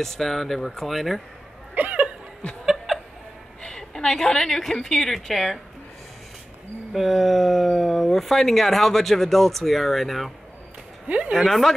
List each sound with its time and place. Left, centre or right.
0.0 s speech: centre
1.8 s chuckle: right
2.9 s a sound: centre
3.6 s a woman's voice: centre
6.9 s speech: centre
11.1 s speech: right
11.3 s speech: centre